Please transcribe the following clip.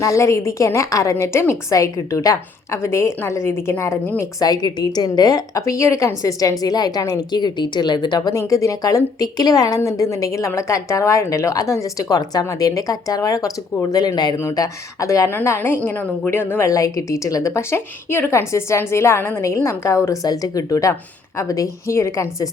നല്ല രീതിക്ക് തന്നെ അരഞ്ഞിട്ട് മിക്സായി കിട്ടും കേട്ടോ. അപ്പോൾ ഇതേ നല്ല രീതിക്ക് തന്നെ അരഞ്ഞ് മിക്സായി കിട്ടിയിട്ടുണ്ട്. അപ്പോൾ ഈ ഒരു കൺസിസ്റ്റൻസിയിലായിട്ടാണ് എനിക്ക് കിട്ടിയിട്ടുള്ളത് കേട്ടോ. അപ്പോൾ നിങ്ങൾക്ക് ഇതിനേക്കാളും തിക്കിൽ വേണമെന്നുണ്ടെന്നുണ്ടെങ്കിൽ നമ്മളെ കറ്റാർവാഴ ഉണ്ടല്ലോ, അതൊന്ന് ജസ്റ്റ് കുറച്ചാൽ മതി. എന്റെ കറ്റാർവാഴ കുറച്ച് കൂടുതലുണ്ടായിരുന്നു കേട്ടോ. അത് കാരണം കൊണ്ടാണ് ഇങ്ങനെ ഒന്നും കൂടി ഒന്ന് വെള്ളമായി കിട്ടിയിട്ടുള്ളത്. പക്ഷേ ഈ ഒരു കൺസിസ്റ്റൻസിയിലാണെന്നുണ്ടെങ്കിൽ നമുക്ക് ആ ഒരു റിസൾട്ട് കിട്ടും കേട്ടോ. അപ്പോൾ ദേ ഈ ഒരു